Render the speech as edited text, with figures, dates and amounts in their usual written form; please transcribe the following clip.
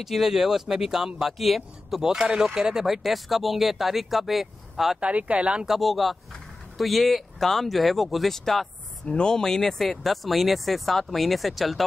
चीज़ें जो है वो इसमें भी काम बाकी है। तो बहुत सारे लोग कह रहे थे भाई टेस्ट कब होंगे, तारीख कब है, तारीख का ऐलान कब होगा। तो ये काम जो है वो गुज़िश्ता 9 महीने से, 10 महीने से, 7 महीने से चलता।